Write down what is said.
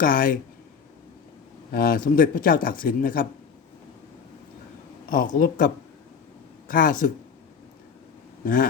กาย สมเด็จพระเจ้าตากสินนะครับ ออกรบกับ ข้าศึก นะฮะ